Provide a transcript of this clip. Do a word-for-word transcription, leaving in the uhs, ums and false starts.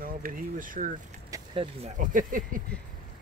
No, but he was sure heading that way.